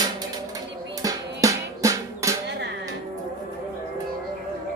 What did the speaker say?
Filipino.